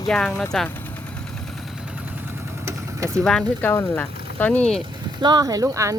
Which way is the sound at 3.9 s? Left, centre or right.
Left.